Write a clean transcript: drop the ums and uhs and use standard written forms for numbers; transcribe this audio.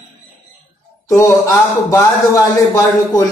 तो आप बाद वाले वर्ण को।